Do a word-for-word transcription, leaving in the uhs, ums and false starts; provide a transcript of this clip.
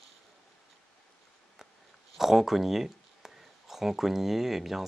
Rancognier. Rancognier, eh bien,